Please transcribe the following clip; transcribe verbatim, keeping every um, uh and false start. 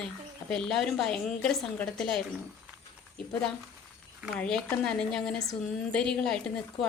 അപ്പോൾ എല്ലാവരും ഭയങ്കര സങ്കടത്തിലായിരുന്നു. ഇപ്പോൾ ദാ മഴയൊക്കെ നനഞ്ഞങ്ങനെ സുന്ദരികളായിട്ട് നിൽക്കുക.